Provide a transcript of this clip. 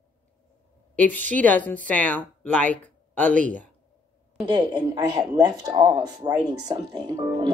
If she doesn't sound like Aaliyah. It, and I had left off writing something.